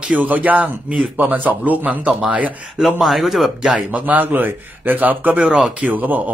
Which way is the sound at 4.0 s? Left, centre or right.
Right.